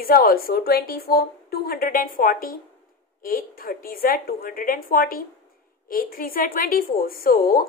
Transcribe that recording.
These are also 24, 240. 8 30s are 240. 8 3s are 24. So